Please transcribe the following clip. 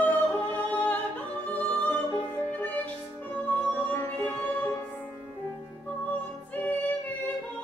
Viņš skumjas un dzīvi.